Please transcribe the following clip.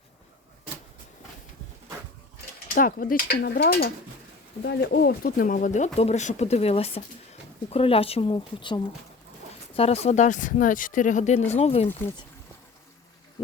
Так, водички набрала. Далі, о, тут нема води. От добре, що подивилася. У кролячому у цьому. Зараз вода ж на 4 години знову вимкнеться.